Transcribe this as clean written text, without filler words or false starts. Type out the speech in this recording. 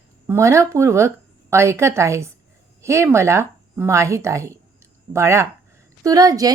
मनपूर्वक ऐकत आहेस हे मला माहीत आहे. बाळा, तुला.